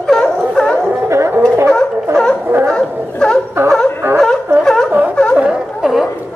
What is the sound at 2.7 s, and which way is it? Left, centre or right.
Dog, centre.